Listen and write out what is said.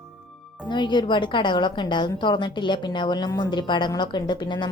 വഴിക്ക് ഒരുപാട് കടകളൊക്കെ ഉണ്ട്, അതൊന്നും തുറന്നിട്ടില്ല. പിന്നെ അതുപോലെ മുന്തിരിപ്പാടങ്ങളൊക്കെ ഉണ്ട്. പിന്നെ.